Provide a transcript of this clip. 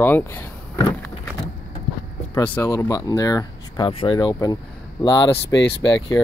Trunk. Press that little button there, just pops right open. A lot of space back here.